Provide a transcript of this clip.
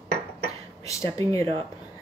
We're stepping it up.